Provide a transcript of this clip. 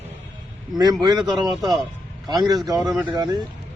మేము పోయిన తర్వాత కాంగ్రెస్ గవర్నమెంట్ కానీ